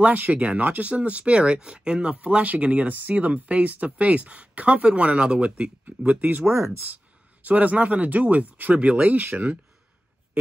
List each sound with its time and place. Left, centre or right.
0.0 s speech: right
5.9 s speech: right
6.5 s speech: right
7.4 s speech: right